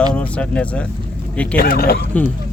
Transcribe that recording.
टॉवरवर चढण्याचं हे केलेलं आहे.